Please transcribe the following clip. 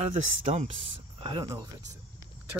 Out of the stumps, I don't know if it's